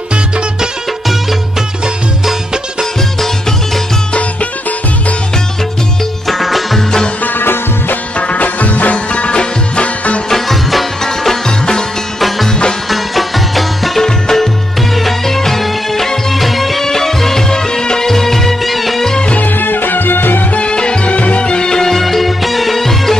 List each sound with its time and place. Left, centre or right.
4.1 s music: left
6.2 s music: centre
7.3 s music: left
8.2 s music: left
8.9 s music: left
10.3 s music: centre
11.1 s music: centre
12.9 s music: centre
14.0 s music: centre
19.4 s music: left
20.5 s music: left; by 23.1 s centre